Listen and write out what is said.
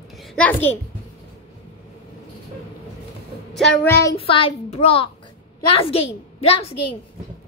Last game. To rank 5 Brock. Last game. Last game.